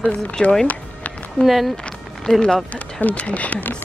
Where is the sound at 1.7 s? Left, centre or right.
Centre.